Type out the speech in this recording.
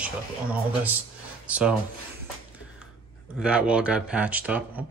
On all this. So that wall got patched up.